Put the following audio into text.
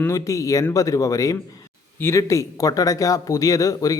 380 രൂപ വരെയും. ഇരിട്ടി കൊട്ടടയ്ക്ക പുതിയത് 1.